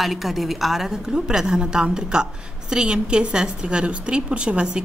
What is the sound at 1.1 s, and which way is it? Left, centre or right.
A woman's voice, centre.